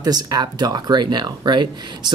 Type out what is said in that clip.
This AppDock right now, right? So